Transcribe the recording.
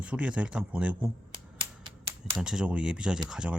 수리해서 일단 보내고 전체적으로 예비자재 가져갈.